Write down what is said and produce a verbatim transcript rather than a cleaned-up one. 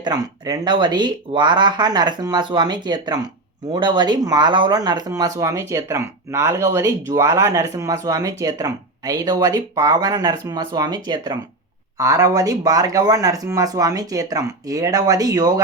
రెండవది వారాహ నరసింహస్వామి క్షేత్రం, మూడవది మాలవల నరసింహస్వామి క్షేత్రం, నాలుగవది జ్వాలా నరసింహస్వామి క్షేత్రం, ఐదవది పావన నరసింహస్వామి క్షేత్రం, ఆరవది భార్గవ నరసింహస్వామి క్షేత్రం, ఏడవది యోగ.